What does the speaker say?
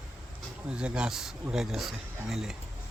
ওই যে গাছ উঠাইতেছে মিলে।